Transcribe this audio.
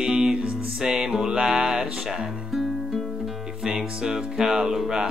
Sees the same old light a shining. He thinks of Colorado.